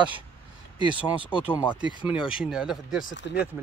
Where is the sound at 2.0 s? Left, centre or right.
Centre.